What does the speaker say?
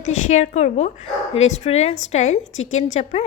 Share করব restaurant style chicken চাপের।